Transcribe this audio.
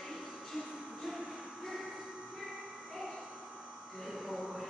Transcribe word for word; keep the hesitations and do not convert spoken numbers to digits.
Two, two, three, three, eight. Good boy.